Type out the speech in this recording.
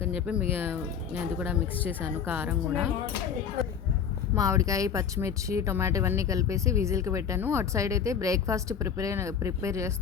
అని చెప్పి అది కూడా మిక్స్ చేశాను. కారం కూడా, మామిడికాయ, పచ్చిమిర్చి, టొమాటో ఇవన్నీ కలిపేసి విజిల్కి పెట్టాను. అటు సైడ్ అయితే బ్రేక్ఫాస్ట్ ప్రిపేర్.